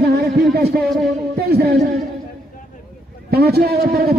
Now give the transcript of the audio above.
Team का score 23 run. पांचवें over पर।